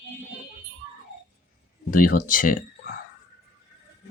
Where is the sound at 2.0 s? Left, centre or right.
Left.